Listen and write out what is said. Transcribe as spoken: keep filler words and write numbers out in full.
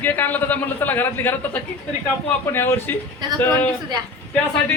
Cake आणला त्याचा म्हणलं चला घरातली घरात त्याचा केक तरी कापू आपण या वर्षी. त्याचं तोंड दिसू द्या. त्यासाठी.